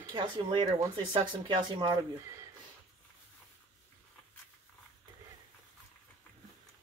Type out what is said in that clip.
Calcium later once they suck some calcium out of you.